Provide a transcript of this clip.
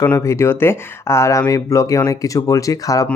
কোনো ভিডিওতে। আর আমি ব্লগে অনেক কিছু বলছি, খারাপ।